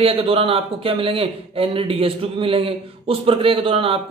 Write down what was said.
के दौरान आपको क्या मिलेंगे, NADH2 भी मिलेंगे। उस प्रक्रिया के दौरान आपको